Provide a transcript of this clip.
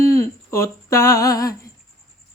อดตาย